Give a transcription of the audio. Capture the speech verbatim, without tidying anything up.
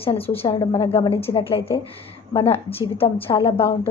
సూచనలు మనం గమనించినట్లయితే మన జీవితం చాలా బాగుంటుంది.